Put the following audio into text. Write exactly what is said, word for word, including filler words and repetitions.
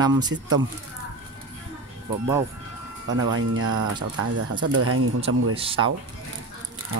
Năm System của Bose. Con này bảo hành sáu tháng, sản xuất đời hai nghìn không trăm mười sáu.